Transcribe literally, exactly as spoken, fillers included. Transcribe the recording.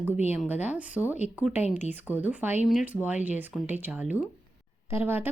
బియ్యం కదా, సో ఎక్కువ టైం తీసుకోదు. Five minutes boil చేసుకుంటే చాలు. తర్వాత.